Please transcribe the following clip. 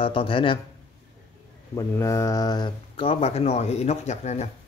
Toàn thể anh em, mình có ba cái nồi inox Nhật này nha.